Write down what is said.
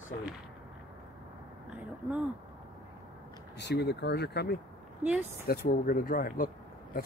Sign. I don't know. You see where the cars are coming? Yes. That's where we're going to drive. Look.